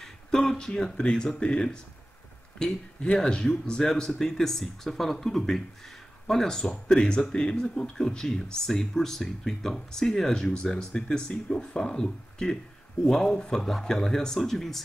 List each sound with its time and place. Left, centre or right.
0.5 s speech: centre
4.2 s speech: centre